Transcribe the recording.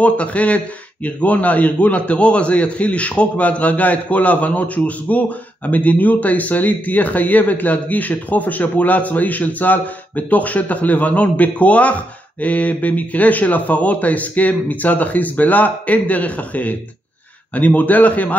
אחרת ארגון הטרור הזה יתחיל לשחוק בהדרגה את כל ההבנות שהושגו. המדיניות הישראלית תהיה חייבת להדגיש את חופש הפעולה הצבאי של צה"ל בתוך שטח לבנון בכוח, במקרה של הפרות ההסכם מצד החיזבאללה, אין דרך אחרת. אני מודה לכם.